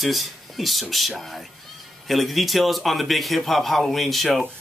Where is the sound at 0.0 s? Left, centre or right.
Centre.